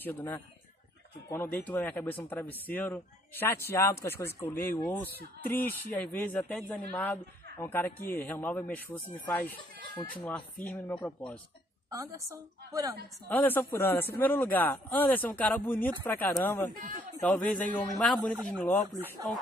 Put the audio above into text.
Né? Quando eu deito a minha cabeça no travesseiro, chateado com as coisas que eu leio, ouço, triste, às vezes até desanimado, é um cara que renova minhas forças e me faz continuar firme no meu propósito. Anderson por Anderson. Anderson por Anderson, em primeiro lugar. Anderson é um cara bonito pra caramba, talvez aí o homem mais bonito de Nilópolis. É um